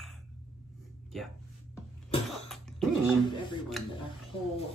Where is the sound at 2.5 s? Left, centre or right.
Centre.